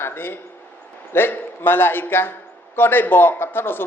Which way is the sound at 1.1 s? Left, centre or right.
Left.